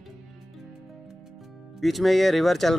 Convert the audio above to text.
बीच में ये रिवर चल।